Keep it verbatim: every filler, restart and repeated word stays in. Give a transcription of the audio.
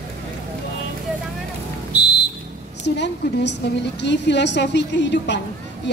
Sunan Kudus memiliki filosofi kehidupan.